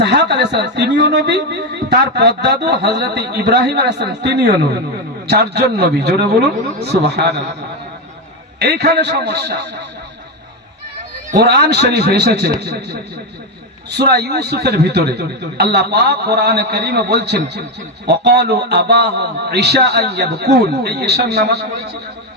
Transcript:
ইসহাক আলাইহিস সালাম তিনিও নবী, তার পরদাদু হযরত ইব্রাহিম আলাইহিস সালাম তিনিও নবী, চারজন নবী। জোরে বলুন সুবহানাল্লাহ। এইখানে সমস্যা, কোরআন শরীফ এসেছে সূরা ইউসুফের ভিতরে, আল্লাহ পাক কোরআনে কারীমে বলছেন ওয়াকালু আবাহুম ইশাআন ইয়াবকুন। এই এশার নামাজ পড়েছি।